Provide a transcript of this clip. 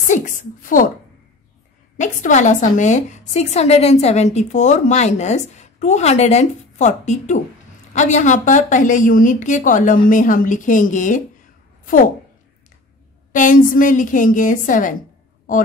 6 4। Next वाला सम है 674 minus 242। अब यहाँ पर पहले यूनिट के कॉलम में हम लिखेंगे 4, टेंस में लिखेंगे 7 और।